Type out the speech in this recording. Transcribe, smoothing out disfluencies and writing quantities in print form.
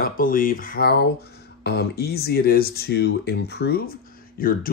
Not believe how easy it is to improve your